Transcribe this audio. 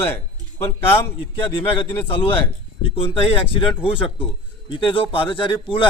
आहे, पण काम इतक्या धीम्या गतीने चालू आहे की कोणताही ॲक्सिडेंट होऊ शकतो. इथे जो पादचारी पूल आहे.